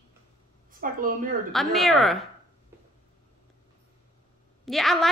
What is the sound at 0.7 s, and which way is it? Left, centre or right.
Speech, right.